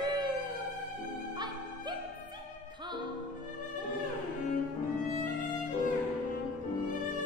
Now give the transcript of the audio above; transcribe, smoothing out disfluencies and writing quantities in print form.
Ein pizzicato.